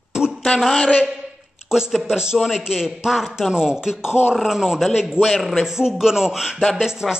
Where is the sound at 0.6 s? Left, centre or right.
Centre.